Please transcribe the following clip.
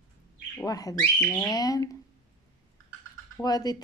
1 2، وادي.